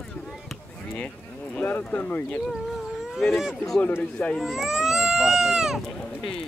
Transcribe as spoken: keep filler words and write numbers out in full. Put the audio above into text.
Bine? Le arătăm noi. Vedem câte goluri și ai.